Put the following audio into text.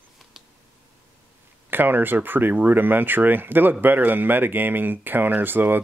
Counters are pretty rudimentary. They look better than metagaming counters, though, I'll